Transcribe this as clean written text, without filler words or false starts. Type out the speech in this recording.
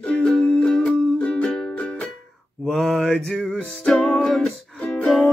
You? Why do stars fall?